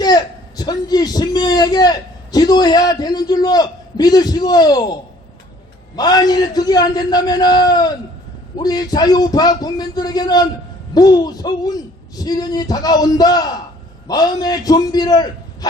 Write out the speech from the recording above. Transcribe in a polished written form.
천지 신명에게 기도해야 되는 줄로 믿으시고, 만일 그게 안 된다면은 우리 자유우파 국민들에게는 무서운 시련이 다가온다. 마음의 준비를.